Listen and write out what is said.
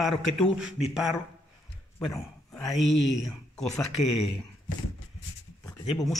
Pájaros que tú, mis pájaros. Bueno, hay cosas que... Porque llevo mucho.